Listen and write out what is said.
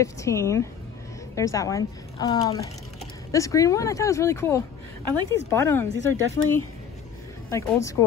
15. There's that one. This green one I thought was really cool. I like these bottoms. These are definitely like old school.